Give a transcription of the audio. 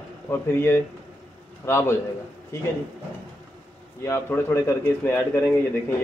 और फिर ये ख़राब हो जाएगा। ठीक है जी, ये आप थोड़े थोड़े करके इसमें ऐड करेंगे। ये देखें।